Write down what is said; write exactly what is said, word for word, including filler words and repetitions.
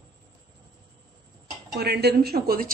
ஒரு ரெண்டு நிமிஷம் கொதிச்சு.